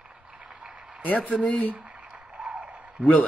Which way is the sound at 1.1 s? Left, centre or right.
Left.